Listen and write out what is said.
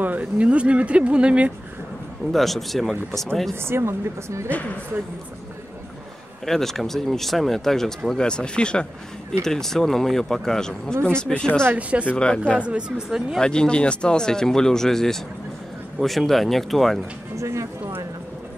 Ненужными трибунами. Да, чтобы все могли посмотреть. Чтобы все могли посмотреть и насладиться. Рядышком с этими часами также располагается афиша, и традиционно мы ее покажем. Ну, в принципе, сейчас февраль, показывать смысла нет. Один день остался, и тем более уже здесь, в общем, да, не актуально. Уже не актуально.